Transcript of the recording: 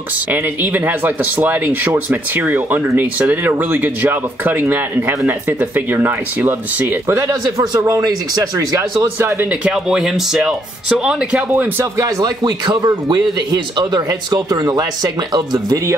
And it even has like the sliding shorts material underneath, so they did a really good job of cutting that and having that fit the figure nice. You love to see it. But that does it for Cerrone's accessories, guys, so let's dive into Cowboy himself. So on to Cowboy himself, guys, like we covered with his other head sculptor in the last segment of the video,